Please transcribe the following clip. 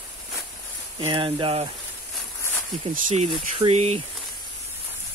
And you can see the tree.